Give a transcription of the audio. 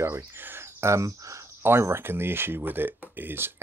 I reckon the issue with it is